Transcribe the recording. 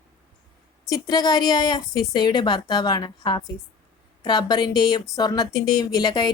ചിത്രകാരിയായ ഫിസയുടെ ഭർത്താവാണ് ഹാഫിസ്. റബ്ബറിന്റെയും സ്വർണത്തിന്റെയും വില.